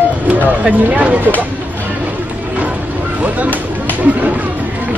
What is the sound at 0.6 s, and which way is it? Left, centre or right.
Speech, right.